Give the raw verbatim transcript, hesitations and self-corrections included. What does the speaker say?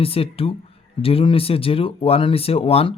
নিচে টু, জিরোর নিচে জিরো, ওয়ানের নিচে ওয়ান।